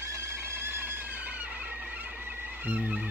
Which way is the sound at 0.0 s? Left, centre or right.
Right.